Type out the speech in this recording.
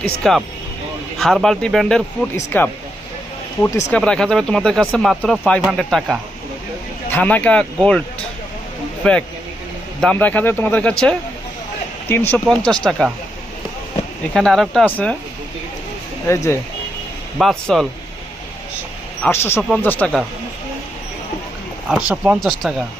স্কাপ, হার্বালটি ব্র্যান্ডের foot scrub, foot scrub রাখা যাবে তোমাদের কাছে মাত্র 500 টাকা। Thanaka gold pack দাম রাখা যাবে তোমাদের কাছে 350 টাকা। এখানে আরেকটা আছে, এই যে বাতসল, 850 টাকা, 850 টাকা।